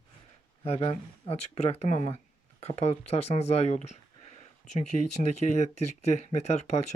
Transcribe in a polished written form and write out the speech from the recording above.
Yani ben açık bıraktım ama kapalı tutarsanız daha iyi olur. Çünkü içindeki elektrikli metal parça.